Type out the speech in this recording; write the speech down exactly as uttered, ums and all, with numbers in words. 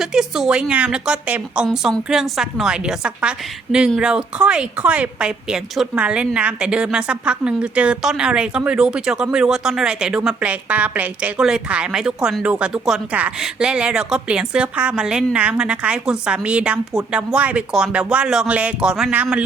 ชุดที่สวยงามแล้วก็เต็มองค์ทรงเครื่องสักหน่อยเดี๋ยวสักพักหนึ่งเราค่อยๆไปเปลี่ยนชุดมาเล่นน้ำแต่เดินมาสักพักหนึ่งเจอต้นอะไรก็ไม่รู้พี่โจก็ไม่รู้ว่าต้นอะไรแต่ดูมันแปลกตาแปลกใจก็เลยถ่ายมาให้ทุกคนดูกับทุกคนค่ะ และแล้วเราก็เปลี่ยนเสื้อผ้ามาเล่นน้ำกันนะคะให้คุณสามีดำผุดดำว่ายไปก่อนแบบว่าลองแลก่อนว่าน้ำมัน